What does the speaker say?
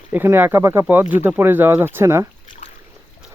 এখানে আঁকা বাঁকা পথ, জুতো পরে যাওয়া যাচ্ছে না।